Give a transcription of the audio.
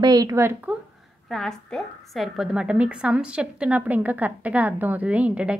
8 వరకు రాస్తే సరిపోద్ది అన్నమాట. మీకు సమ్స్ చెప్తున్నప్పుడు ఇంకా కరెక్ట్గా అర్థమవుతుంది. ఇంట్రడక్షన్.